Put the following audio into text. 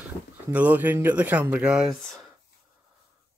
And looking at the camera, guys.